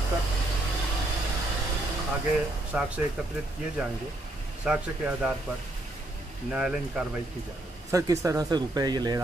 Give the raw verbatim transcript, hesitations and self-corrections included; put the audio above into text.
तक आगे साक्ष्य एकत्रित किए जाएंगे, साक्ष्य के आधार पर न्यायालयीन कार्रवाई की जाएगी। सर, किस तरह से रुपए ये ले रहा?